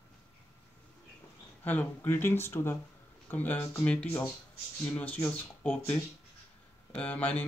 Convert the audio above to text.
Hello, greetings to the committee of University of Ovde. My name